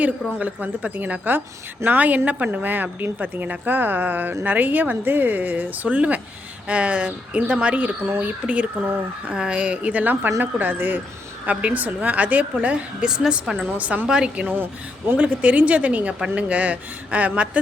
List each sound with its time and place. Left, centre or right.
0.3 s a woman's voice: right
13.1 s a woman's voice: centre
13.7 s a woman's voice: right
14.4 s speech: right
15.1 s a woman's voice: right